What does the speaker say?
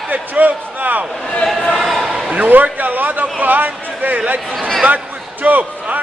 The chokes now. You work a lot of arm today. Let's start with chokes. Arm.